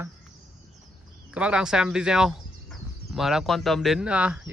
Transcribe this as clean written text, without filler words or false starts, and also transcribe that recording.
Các bác đang xem video mà đang quan tâm đến.